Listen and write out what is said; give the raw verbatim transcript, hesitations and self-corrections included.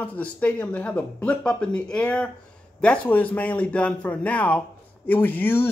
To the stadium, they have the blip up in the air. That's what it's mainly done for now. It was used.